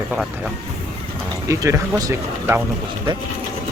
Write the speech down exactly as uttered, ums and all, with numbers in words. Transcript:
것 같아요. 어, 일주일에 한 번씩 나오는 곳인데.